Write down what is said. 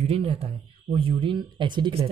Urine रहता है वो यूरिन एसिडिक रहता है।